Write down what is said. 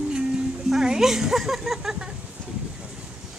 Sorry. Take your time.